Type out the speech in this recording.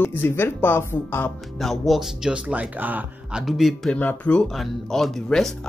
It's a very powerful app that works just like Adobe Premiere Pro and all the rest.